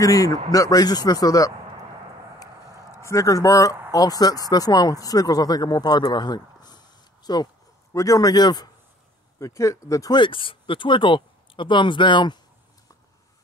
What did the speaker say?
Any nutrageousness of that Snickers bar offsets. That's why Snickers, I think, are more popular, I think. So we're going to give the Twix, the Twickle, a thumbs down.